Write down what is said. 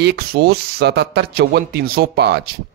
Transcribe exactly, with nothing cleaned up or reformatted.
एक सौ सतहत्तर चौवन तीन सौ पाँच।